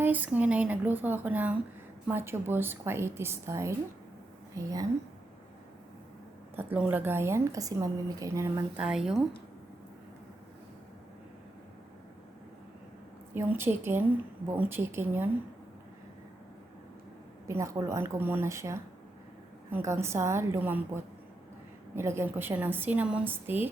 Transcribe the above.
Guys, ngayon ay nagluto ako ng Machubos Kuwaiti style. Ayan. Tatlong lagayan kasi mamimigay na naman tayo. Yung chicken, buong chicken yun. Pinakuluan ko muna siya hanggang sa lumambot. Nilagyan ko siya ng cinnamon stick.